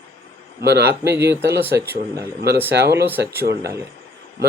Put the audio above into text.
మన ఆత్మీయ జీవితంలో సత్యం ఉండాలి, మన సేవలో సత్యం ఉండాలి.